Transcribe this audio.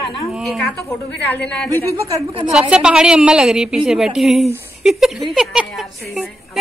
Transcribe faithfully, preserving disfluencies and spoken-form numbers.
एक आध तो फोटो भी डाल देना यार। बीच बीच में कट भी करना। सबसे पहाड़ी अम्मा लग रही है पीछे बैठी हुई। हाँ यार सही में।